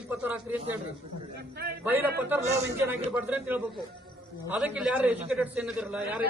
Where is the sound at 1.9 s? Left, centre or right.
Centre.